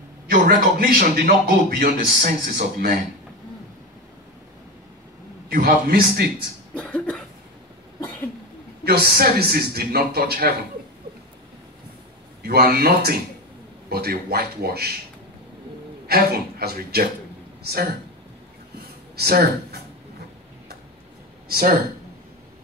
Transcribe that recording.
Your recognition did not go beyond the senses of man. You have missed it. Your services did not touch heaven. You are nothing but a whitewash. Heaven has rejected you. Sir. Sir. Sir.